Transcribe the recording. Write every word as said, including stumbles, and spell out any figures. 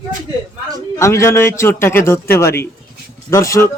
আমি যেন এই চোরটাকে ধরতে পারি। দর্শক।